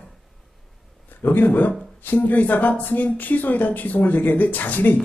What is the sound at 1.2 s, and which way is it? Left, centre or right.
Speech, left.